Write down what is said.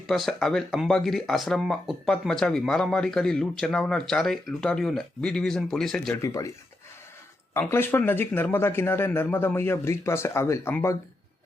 પાસે આવેલ અંબાગીરી આશ્રમમાં ઉત્પાત મચાવી મારામારી કરી લૂંટ ચલાવનાર ચારેય લૂંટારીઓને બી ડિવિઝન પોલીસે ઝડપી પાડ્યા હતા. અંકલેશ્વર નજીક નર્મદા કિનારે નર્મદા મૈયા બ્રિજ પાસે આવેલ અંબા